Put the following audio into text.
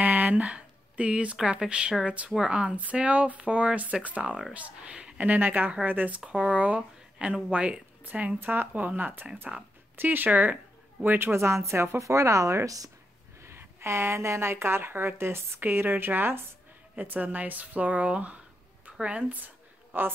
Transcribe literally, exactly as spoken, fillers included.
And these graphic shirts were on sale for six dollars. And then I got her this coral and white tank top, well, not tank top, t-shirt, which was on sale for four dollars. And then I got her this skater dress. It's a nice floral print, also.